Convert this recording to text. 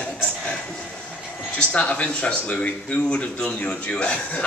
Just out of interest, Louis, who would have done your duet?